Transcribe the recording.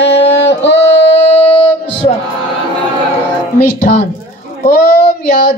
ओम स्व मिष्ठान। ओम या।